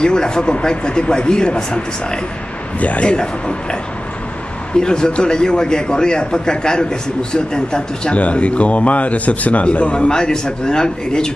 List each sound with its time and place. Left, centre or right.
0.0 s speech: left
2.8 s a man's voice: left
3.1 s speech: left
4.7 s speech: left
8.2 s a man's voice: left
10.0 s speech: centre